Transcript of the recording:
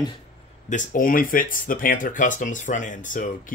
This only fits the Panther Customz front end, so